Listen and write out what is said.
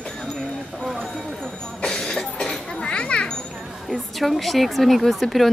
His trunk shakes when he goes to put on.